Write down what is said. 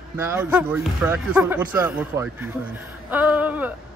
Now, just the way you practice? What's that look like, do you think?